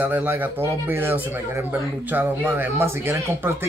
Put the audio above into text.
Dale like a todos los videos si me quieren ver luchar más. Es más, si quieren comprar tickets.